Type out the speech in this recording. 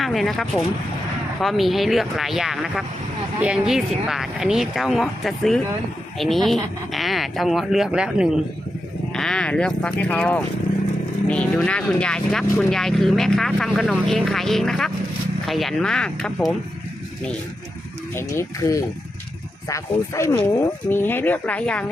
ากเลยนะครับผม เพราะมีให้เลือกหลายอย่างนะครับ เพียง 20 บาท อันนี้เจ้าเงาะจะซื้อไอ้นี้ เจ้าเงาะเลือกแล้วหนึ่ง เลือกฟักทอง นี่ดูหน้าคุณยายสิครับ คุณยายคือแม่ค้าทำขนมเองขายเองนะครับ ขยันมากครับผม นี่ ไอ้นี้คือ สาคูไส้หมูมีให้เลือกหลายอย่าง